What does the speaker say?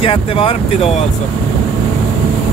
Jättevarmt idag alltså.